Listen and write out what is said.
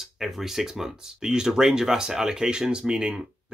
every 6 months. They used a range of asset allocations, meaning